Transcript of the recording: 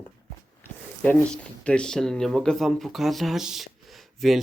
Ja niestety tej sceny nie mogę wam pokazać, więc.